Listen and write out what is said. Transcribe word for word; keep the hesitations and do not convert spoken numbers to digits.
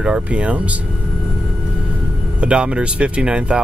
R P Ms. Odometer is fifty-nine thousand.